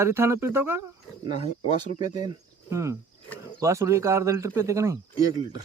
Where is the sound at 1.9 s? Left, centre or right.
Centre.